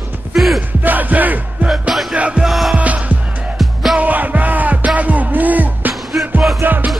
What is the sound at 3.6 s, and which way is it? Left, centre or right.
Music, centre.